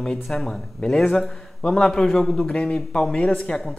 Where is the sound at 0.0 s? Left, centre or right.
Centre.